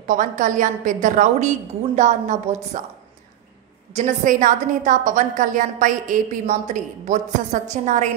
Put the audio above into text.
పవన్ కళ్యాణ్ పెద్ద రౌడీ గూండా అన్న బొత్స. జనసేన అధినేత పవన్ కళ్యాణ్ పై ఏపీ మంత్రి బొత్స సత్యనారాయణ.